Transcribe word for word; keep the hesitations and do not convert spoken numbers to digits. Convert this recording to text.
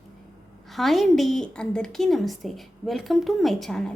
Hi అండి, అందరికీ నమస్తే. Welcome to my channel.